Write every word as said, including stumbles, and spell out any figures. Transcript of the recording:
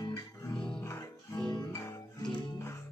B A D.